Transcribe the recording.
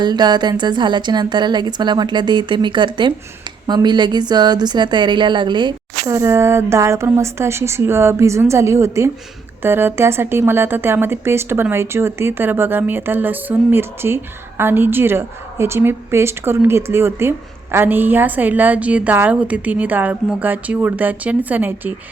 त्यांचं झाल्याच्या नंतर लगेच मला म्हटलं, दे इथे, मी करते. मग मी लगेच दुसऱ्या तयारीला लागले. तर डाळ पण मस्त अशी भिजून झाली होती. तर त्यासाठी मला आता त्यामध्ये पेस्ट बनवायची होती. तर बघा, मी आता लसूण, मिरची आणि जिरं याची मी पेस्ट करून घेतली होती. आणि ह्या साईडला जी डाळ होती, तिन्ही डाळ, मुगाची, उडदाची आणि चण्याची.